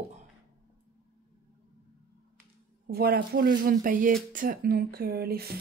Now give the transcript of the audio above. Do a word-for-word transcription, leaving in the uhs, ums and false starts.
Voilà pour le jaune paillette, donc euh, les